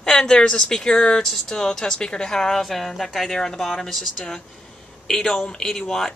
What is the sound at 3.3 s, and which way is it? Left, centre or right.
Speech, centre.